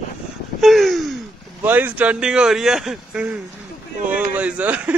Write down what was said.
भाई स्टंटिंग हो रही है। ओ भाई साहब।